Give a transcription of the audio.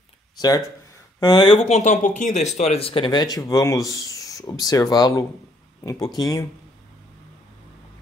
Certo? Eu vou contar um pouquinho da história desse canivete, vamos observá-lo um pouquinho.